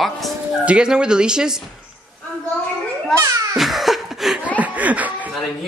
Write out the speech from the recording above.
Do you guys know where the leash is? I'm going. Not in here.